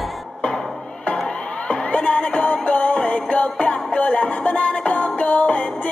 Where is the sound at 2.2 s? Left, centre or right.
Left.